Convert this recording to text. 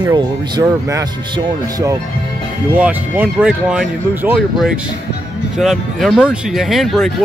Reserve master cylinder. So you lost one brake line, you lose all your brakes. So in an emergency, your handbrake.